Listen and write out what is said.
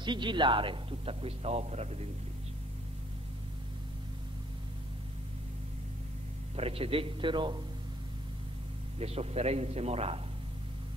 Sigillare tutta questa opera redentrice. Precedettero le sofferenze morali.